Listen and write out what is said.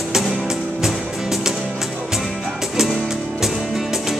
(no speech)